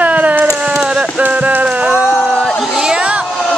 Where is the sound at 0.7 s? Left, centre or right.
Centre.